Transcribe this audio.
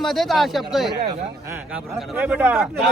मध्येच हा शब्द आहे. ए बेटा.